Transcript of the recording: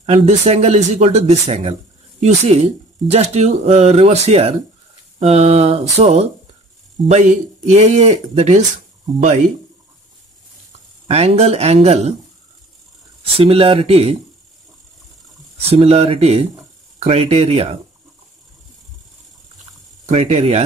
And this angle is equal to this angle. You see, just you reverse here. So by AA, that is by angle angle similarity criteria.